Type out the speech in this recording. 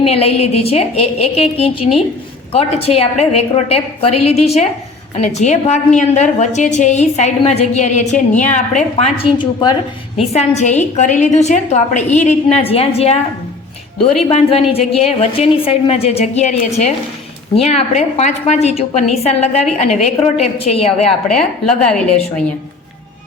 મેં લઈ લીધી છે. એ 1-1 ઇંચની કટ છે એ આપણે વેકરો ટેપ કરી લીધી છે અને જે ભાગની અંદર વચ્ચે છે એ સાઈડમાં જગ્યા રહે છે ત્યાં આપણે 5 ઇંચ ઉપર નિશાન છે એ કરી લીધું છે. તો આપણે એ રીતના જ્યાં જ્યાં દોરી બાંધવાની જગ્યાએ વચ્ચેની સાઈડમાં જે જગ્યા રહે છે ત્યાં આપણે 5-5 ઇંચ ઉપર નિશાન લગાવી અને વેકરો ટેપ છે એ હવે આપણે લગાવી લેશું અહીંયા.